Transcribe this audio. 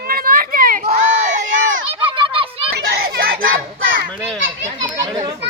Murthy.